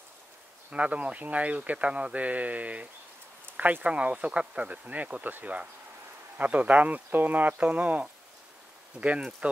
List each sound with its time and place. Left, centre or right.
0.7 s speech: right